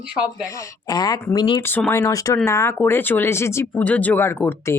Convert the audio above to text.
সব দেখা। এক মিনিট সময় নষ্ট না করে চলে এসেছি পুজোর জোগাড় করতে।